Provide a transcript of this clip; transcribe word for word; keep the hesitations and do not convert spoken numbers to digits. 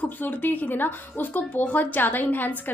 खूबसूरती थी ना उसको बहुत ज़्यादा इन्हेंस कर।